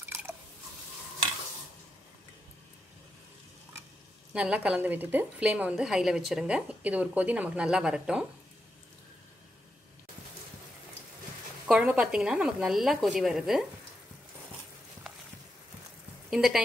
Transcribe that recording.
நல்லா கலந்து விட்டுட்டு ஃப்ளேமை வந்து ஹையில் வச்சுருங்க. இது ஒரு கொதி நமக்கு நல்லா வரட்டும். குழம்பு பார்த்திங்கன்னா நமக்கு நல்லா கொதி வருது. இந்த டைம்.